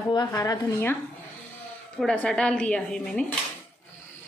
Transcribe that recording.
हुआ हरा धनिया थोड़ा सा डाल दिया है मैंने।